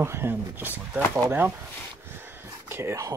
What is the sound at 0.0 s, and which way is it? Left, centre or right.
Speech, right.